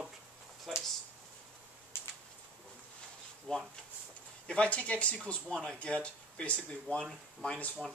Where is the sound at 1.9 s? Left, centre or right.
Left.